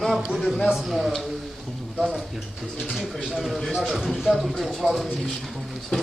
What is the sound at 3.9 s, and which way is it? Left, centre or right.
Speech, centre.